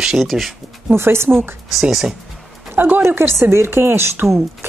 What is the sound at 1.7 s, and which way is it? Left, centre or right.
Speech, centre.